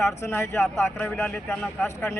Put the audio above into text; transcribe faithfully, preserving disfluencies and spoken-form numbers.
अडचण आहे, जे आता अकरावीला आले त्यांना कास्ट काढणे.